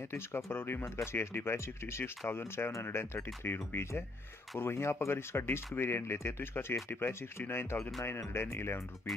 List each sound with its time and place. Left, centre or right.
0.5 s speech: left
0.8 s speech: left